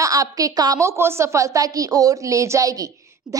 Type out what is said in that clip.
आपके कामों को सफलता की ओर ले जाएगी।